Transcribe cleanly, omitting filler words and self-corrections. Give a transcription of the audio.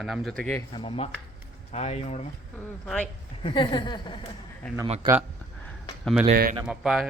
ನಮ್ಮ ಜೊತೆಗೆ ನಮ್ಮಮ್ಮ. Hi madam. ಹಾಯ್. ಆ್ಯಂಡ್ ನಮ್ಮ ಅಕ್ಕ, ಆಮೇಲೆ ನಮ್ಮಪ್ಪ.